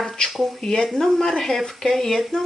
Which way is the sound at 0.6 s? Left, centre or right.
Left.